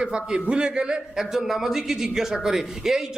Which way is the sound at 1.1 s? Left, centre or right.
Centre.